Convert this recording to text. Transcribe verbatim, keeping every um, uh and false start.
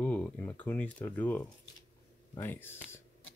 Ooh, Imakuni's Doduo. Nice.